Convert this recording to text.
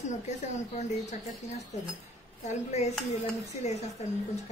నొక్కేసామనుకోండి చక్కగా తినేస్తుంది. తాలింపులో వేసి ఇలా మిక్సీలో వేసేస్తాను కొంచెం.